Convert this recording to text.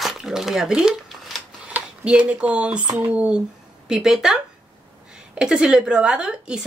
Lo voy a abrir. Viene con su pipeta. Este sí lo he probado y